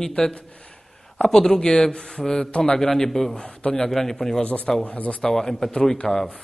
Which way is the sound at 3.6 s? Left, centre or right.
Left.